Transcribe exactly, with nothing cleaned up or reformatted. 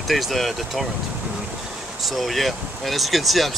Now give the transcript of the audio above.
Taste the, the torrent. Mm-hmm. So yeah, and as you can see, I'm